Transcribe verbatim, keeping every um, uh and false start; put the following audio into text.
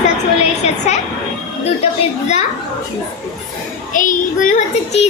চলে এসেছে, দুটো পিৎজা। এইগুলো হচ্ছে চিজ।